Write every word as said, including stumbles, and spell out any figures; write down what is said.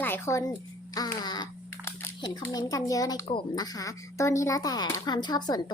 ลายคน เห็นคอมเมนต์กันเยอะในกลุ่มนะคะ ตัวนี้แล้วแต่ความชอบส่วนตัว